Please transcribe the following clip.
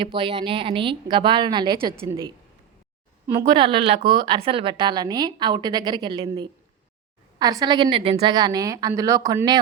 పోయానే అని గబాలన లేచి వచ్చింది. ముగ్గురు అల్లుళ్లకు అరిసెలు పెట్టాలని ఆ ఉట్టి దగ్గరికి వెళ్ళింది. అరిసెల గిన్నె దించగానే అందులో కొన్నే.